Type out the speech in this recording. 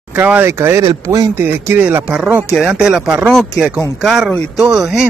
Acaba de caer el puente de aquí de la parroquia, de antes de la parroquia, con carros y todo, gente.